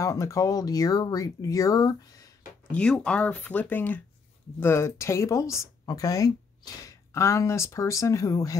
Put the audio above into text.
Out in the cold. You are flipping the tables, okay, on this person who